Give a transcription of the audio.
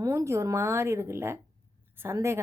மூஞ்சி ஒரு மாதிரி இருக்குல்ல, சந்தேகம்.